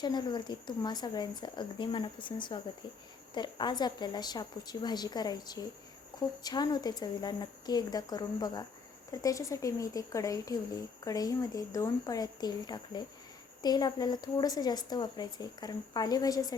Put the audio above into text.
चॅनलवरती तुम्हा सगळ्यांचं अगदी मनापासून स्वागत आहे. तर आज आपल्याला शापूची भाजी करायची आहे. खूप छान होते चवीला, नक्की एकदा करून बघा. तर त्याच्यासाठी मी इथे कढई ठेवली. कढईमध्ये 2 पळ्या तेल टाकले. तेल आपल्याला थोडंसं जास्त वापरायचं आहे, कारण पालेभाज्यासाठी.